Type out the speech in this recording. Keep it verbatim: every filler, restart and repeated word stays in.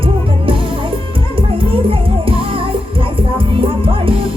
คู่กันได้นั่นไม่มีใจอายหลายสัมผัสบ่ลืม